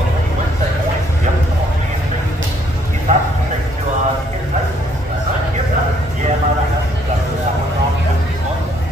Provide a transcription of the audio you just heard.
Wednesday morning. Yep. You must to get a table. Yeah, mate, I have.